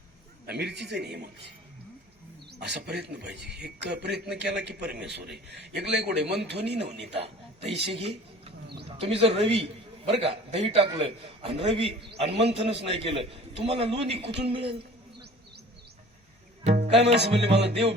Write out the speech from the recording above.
मिरचीच नाही मग. असा प्रयत्न पाहिजे. हे प्रयत्न केला की परमेश्वर आहे. एक लय गोडे मंथोनी नवनीता तैसे घे. तुम्ही जर रवी बरं का दही टाकलं आणि रवी आणि मंथनच नाही केलं, तुम्हाला लोणी कुठून मिळेल? काय माणसं म्हणले मला देव.